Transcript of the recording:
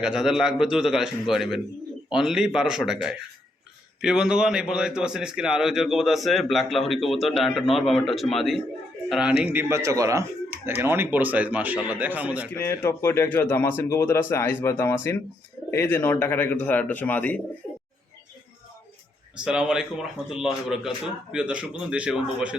যাদের লাগবে দ্রুত কালেকশন করে নেবেন, অনলি 1200 টাকায়। প্রিয় বন্ধুগণ, এই পর্যন্ত দেখতে পাচ্ছেন স্ক্রিনে আরো একজন কবুতর আছে, ব্ল্যাক লাহোরি কবুতর। ডানাটা নর, বামেরটা হচ্ছে মাদি, রানিং ডিম বাচ্চা করা। দেখেন অনেক বড় সাইজ, মাশাআল্লাহ, দেখার মতো। স্ক্রিনে টপ কোয়ালিটি একজোড়া দামাসিন কবুতর আছে, আইস বার দামাসিন। এই যে নর ডাকাডাকি করতেছে, আর একটা হচ্ছে মাদি। আসসালামু আলাইকুম রহমতুল্লাহ বরকাতু। প্রিয় দর্শক বন্ধু, দেশে এবং প্রবাসে।